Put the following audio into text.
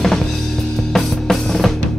(no speech)